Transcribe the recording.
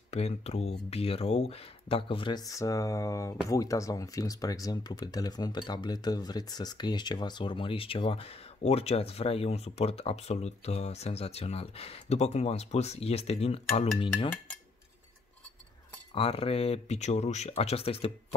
pentru birou. Dacă vreți să vă uitați la un film, spre exemplu, pe telefon, pe tabletă, vreți să scrieți ceva, să urmăriți ceva, orice ați vrea, e un suport absolut senzațional. După cum v-am spus, este din aluminiu, are picioruș, aceasta este